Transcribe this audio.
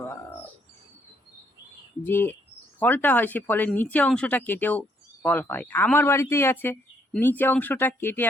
যে ফলটা হয় সে ফলের নিচে অংশটা কেটেও ফল হয়। আমার বাড়িতেই আছে, নিচে অংশটা কেটে।